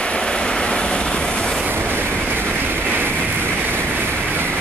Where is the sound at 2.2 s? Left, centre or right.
Right.